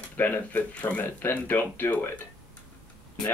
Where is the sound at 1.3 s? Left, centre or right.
Left.